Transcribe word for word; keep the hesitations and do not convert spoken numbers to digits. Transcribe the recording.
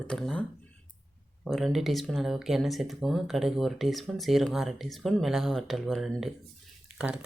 கொடுத்துக்கலாம். ஒரு ரெண்டு டீஸ்பூன் அளவுக்கு எண்ணெய் சேர்த்துக்கோங்க. கடுகு ஒரு டீஸ்பூன், சீரகம் அரை டீஸ்பூன், மிளகாய் வற்றல் ஒரு ரெண்டு. காரத்துக்கு.